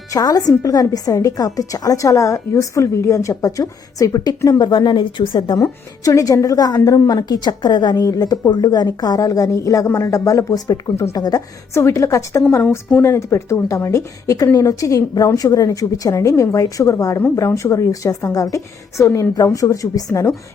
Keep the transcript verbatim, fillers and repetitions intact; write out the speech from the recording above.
చాలా సింపుల్గా అనిపిస్తాయండి, కాకపోతే చాలా చాలా యూస్ఫుల్ వీడియో అని చెప్పొచ్చు. సో ఇప్పుడు tip number one అనేది చూసేద్దాము. చూడండి, జనరల్గా అందరం మనకి చక్కెర కానీ లేకపోతే పొళ్ళు కానీ కారాలు కానీ ఇలాగ మనం డబ్బాలో పోసి పెట్టుకుంటుంటాం కదా. సో వీటిలో ఖచ్చితంగా మనం స్పూన్ అనేది పెడుతూ ఉంటామండి. ఇక్కడ నేను వచ్చి బ్రౌన్ షుగర్ అనేది చూపించానండి. మేము వైట్ షుగర్ వాడము, brown sugar use చేస్తాం కాబట్టి సో నేను బ్రౌన్ షుగర్ చూపిస్తున్నాను.